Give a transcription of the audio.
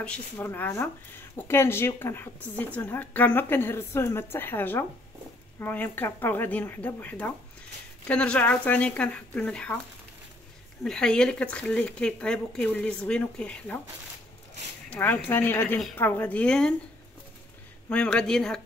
باش يصبر معانا. وكنجي وكنحط الزيتون هكا، ما كنهرسوه ما حتى حاجة. المهم كنبقاو غاديين وحده بوحده. كنرجع عاوتاني كنحط الملحة، الملحة هي اللي كتخليه كيطيب وكيولي زوين وكيحلى. عاوتاني غادي نبقاو غاديين، المهم غاديين هكا.